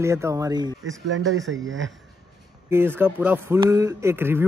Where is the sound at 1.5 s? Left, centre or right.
Right.